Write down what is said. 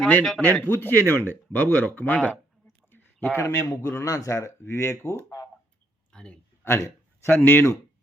నేను పూర్తి చేయనివ్వండి బాబు గారు, ఒక్క మాట. ఇక్కడ మేము ముగ్గురు ఉన్నాం సార్, వివేకు అని సార్, నేను.